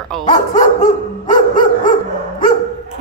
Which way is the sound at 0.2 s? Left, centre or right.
Left.